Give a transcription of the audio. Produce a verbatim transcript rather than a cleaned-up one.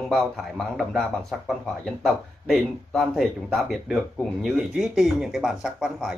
Bào Thái mang đậm đà bản sắc văn hóa dân tộc để toàn thể chúng ta biết được cũng như để duy trì những cái bản sắc văn hóa.